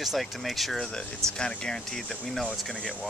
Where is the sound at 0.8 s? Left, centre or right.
Centre.